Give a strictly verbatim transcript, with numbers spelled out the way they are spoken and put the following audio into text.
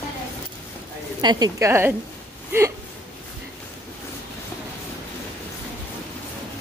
Good.